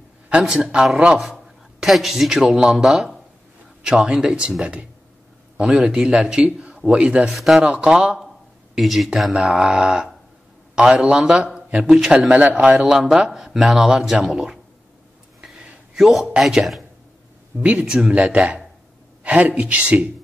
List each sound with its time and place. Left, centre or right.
0.3 s speech: centre
1.2 s a man's voice: centre
7.2 s speech: centre
9.4 s speech: centre
11.8 s speech: centre
12.1 s a man's voice: centre
12.9 s speech: centre
15.4 s a sound: centre
17.6 s speech: centre
19.2 s a woman's voice: right